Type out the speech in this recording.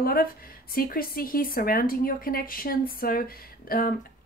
A lot of secrecy here surrounding your connection. So